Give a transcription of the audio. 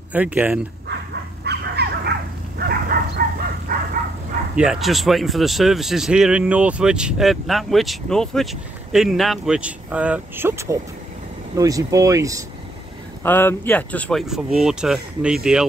Again. Yeah, just waiting for the services here in Northwich, Nantwich, Northwich? In Nantwich. Shut up, noisy boys. Yeah, just waiting for water. Need the